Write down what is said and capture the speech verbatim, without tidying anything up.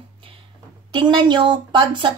Tingnan nyo, pag sa